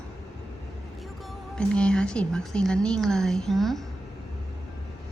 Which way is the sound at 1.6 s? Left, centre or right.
Centre.